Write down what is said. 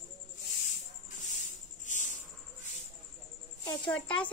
ये छोटा।